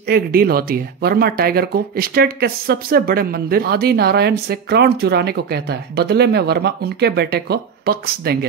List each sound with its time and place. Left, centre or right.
0.1 s speech: right